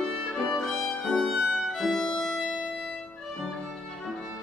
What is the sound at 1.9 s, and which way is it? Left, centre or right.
Violin, centre.